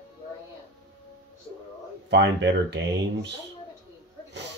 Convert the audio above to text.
Find better games.